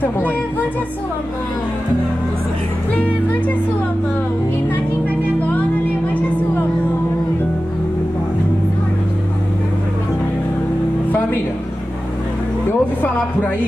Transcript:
Levante a sua mão. Levante a sua mão. E pra quem vai ver agora, levante a sua mão. Família, eu ouvi falar por aí.